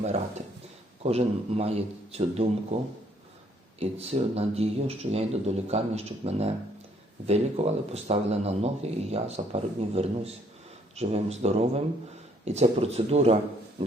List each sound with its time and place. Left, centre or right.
0.0 s speech: right